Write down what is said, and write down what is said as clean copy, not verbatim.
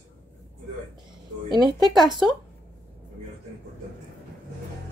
En este caso,